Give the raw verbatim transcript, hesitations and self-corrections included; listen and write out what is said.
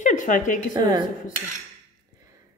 كتفا كي سوفوس.